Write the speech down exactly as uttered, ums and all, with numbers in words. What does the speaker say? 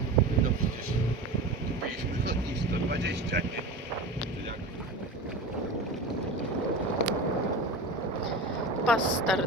No przecież kupiliśmy od nich sto dwadzieścia, nie? To jak? Bastard.